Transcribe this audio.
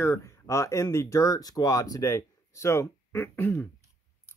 In the Dirt Squad today. So.